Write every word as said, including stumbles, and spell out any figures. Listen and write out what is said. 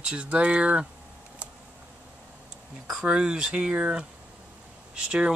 Is there. Your cruise here. Steering.